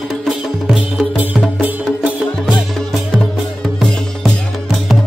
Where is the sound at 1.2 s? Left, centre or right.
Centre.